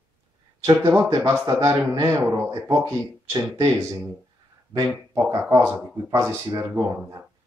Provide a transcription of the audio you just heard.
Certe volte basta dare un euro e pochi centesimi, ben poca cosa di cui quasi si vergogna.